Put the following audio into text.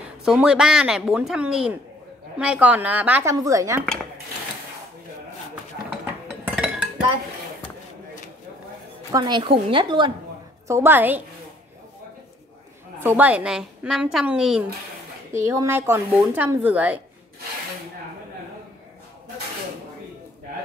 Số 13 này 400.000. Hôm nay còn 350 nhá. Đây. Con này khủng nhất luôn. Số 7. Số 7 này 500.000. Thì hôm nay còn 450.